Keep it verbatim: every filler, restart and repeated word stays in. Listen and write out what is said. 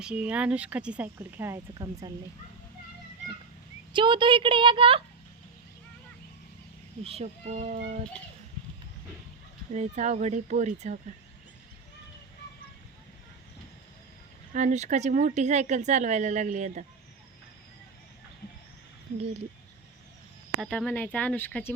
अशी अनुष्काची सायकल खेळायचं काम चाललंय. चिऊ, तू इकडे या ग. शपथ, लयच अवघड आहे पोरीचं. का अनुष्काची मोठी सायकल चालवायला लागली आता. गेली. आता म्हणायचं अनुष्काची.